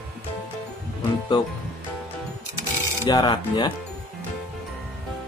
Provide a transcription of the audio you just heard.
Untuk jaraknya.